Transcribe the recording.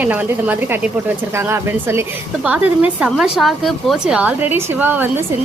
என்னை வந்து இது மாதிரி கட்டி போட்டு வச்சிருக்காங்க அப்படின்னு சொல்லி. ஸோ பார்த்ததுமே செம்ம ஷாக்கு போச்சு. ஆல்ரெடி சிவா வந்து சிந்து.